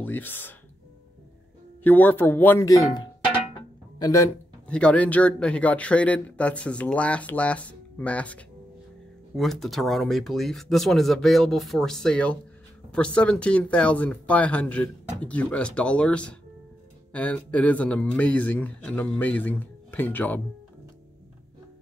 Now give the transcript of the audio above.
Leafs. He wore it for one game, and then he got injured, then he got traded. That's his last mask with the Toronto Maple Leafs. This one is available for sale for 17,500 US dollars, and it is an amazing paint job.